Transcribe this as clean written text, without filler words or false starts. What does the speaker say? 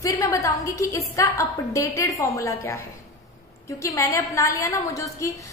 फिर मैं बताऊंगी कि इसका अपडेटेड फॉर्मूला क्या है, क्योंकि मैंने अपना लिया ना, मुझे उसकी